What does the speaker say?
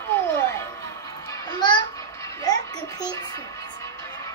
Boy. Mama, look at pictures.